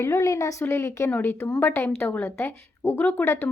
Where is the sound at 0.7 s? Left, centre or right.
Left.